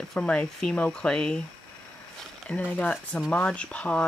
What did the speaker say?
For my Fimo clay. And then I got some Mod Podge.